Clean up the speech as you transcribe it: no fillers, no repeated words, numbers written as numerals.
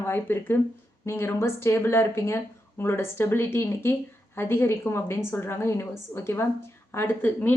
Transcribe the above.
வாய்ப்பு இருக்குது. நீங்கள் ரொம்ப ஸ்டேபிளாக இருப்பீங்க. உங்களோட ஸ்டெபிலிட்டி இன்னைக்கு அதிகரிக்கும் அப்படின்னு சொல்கிறாங்க யூனிவர்ஸ். ஓகேவா? அடுத்து.